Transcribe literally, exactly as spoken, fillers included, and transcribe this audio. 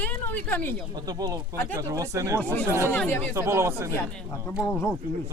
І камінням. А то було, коли кажу, восени. Восени. То було восени. А то було в жовтні.